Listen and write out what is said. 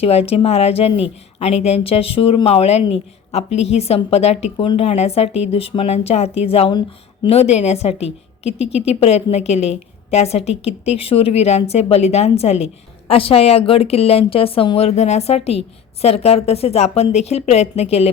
शिवाजी महाराजांनी आणि त्यांच्या शूर मावळ्यांनी आपली ही संपदा टिकून राहण्यासाठी, दुश्मनांच्या हाती जाऊन न देण्यासाठी किती किती प्रयत्न केले. त्यासाठी कित्येक शूरवीरांचे बलिदान झाले. अशा या गड किल्ल्यांच्या संवर्धनासाठी सरकार तसेच आपण देखील प्रयत्न केले.